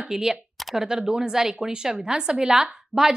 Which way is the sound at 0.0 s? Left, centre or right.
Centre.